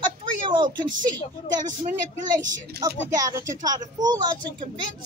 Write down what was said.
A 3-year-old can see that it's manipulation of the data to try to fool us and convince.